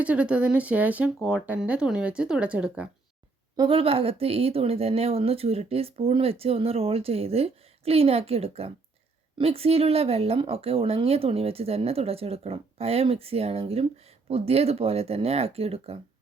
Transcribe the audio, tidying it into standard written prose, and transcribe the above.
എടുത്തതിന് ശേഷം കോട്ടന്റെ തുണി വെച്ച് തുടച്ചെടുക്കാം. മുകൾ ഭാഗത്ത് ഈ തുണി തന്നെ ഒന്ന് ചുരുട്ടി സ്പൂൺ വെച്ച് ഒന്ന് റോൾ ചെയ്ത് ക്ലീനാക്കി എടുക്കാം. മിക്സിയിലുള്ള വെള്ളം ഒക്കെ ഉണങ്ങിയ തുണി വെച്ച് തന്നെ തുടച്ചെടുക്കണം. പഴയ മിക്സിയാണെങ്കിലും പുതിയതുപോലെ തന്നെ ആക്കിയെടുക്കാം.